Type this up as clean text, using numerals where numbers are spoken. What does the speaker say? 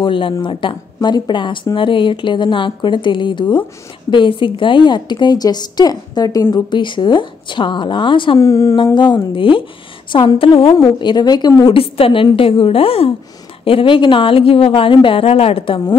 వాళ్ళు అనమాట. మరి ఇప్పుడు వేస్తున్నారు వేయట్లేదో నాకు కూడా తెలియదు. బేసిక్గా ఈ అరటికాయ జస్ట్ 13 రూపీస్, చాలా సన్నంగా ఉంది. సంతలో 20కి 3 ఇస్తానంటే కూడా 20కి 4 ఇవ్వవా అని బేరాలు ఆడతాము.